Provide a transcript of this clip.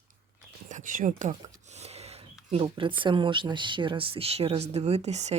Так що так. Добре, це можна ще раз і ще раз дивитися.